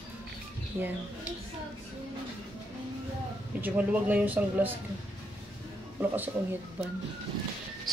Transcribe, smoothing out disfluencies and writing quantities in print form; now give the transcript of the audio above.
Yan. Medyo maluwag na yung sunglass ko. Wala kasi akong headband.